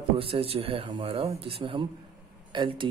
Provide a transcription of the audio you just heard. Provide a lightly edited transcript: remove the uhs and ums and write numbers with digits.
Process जो है हमारा, जिसमें हम LT।